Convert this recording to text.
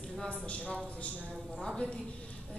Pri nas na široko začnejo uporabljati.